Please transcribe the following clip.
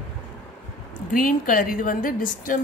Green colour இது வந்து.